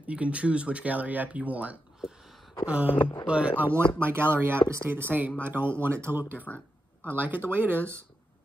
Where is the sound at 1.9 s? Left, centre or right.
Centre.